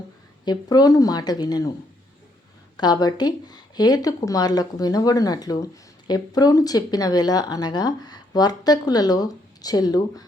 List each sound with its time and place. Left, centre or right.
0.4 s speech: centre
2.7 s speech: centre